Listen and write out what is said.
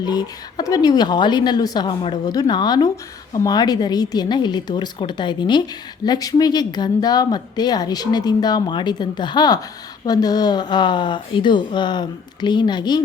ಅಥವಾ ನೀವು ಹಾಲಿನಲ್ಲೂ ಸಹ ಮಾಡಬಹುದು. ನಾನು ಮಾಡಿದ ರೀತಿಯನ್ನು ಇಲ್ಲಿ ತೋರಿಸ್ಕೊಡ್ತಾ ಇದ್ದೀನಿ. ಲಕ್ಷ್ಮಿಗೆ ಗಂಧ ಮತ್ತು ಅರಿಶಿನದಿಂದ ಮಾಡಿದಂತಹ ಒಂದು ಇದು ಕ್ಲೀನಾಗಿ.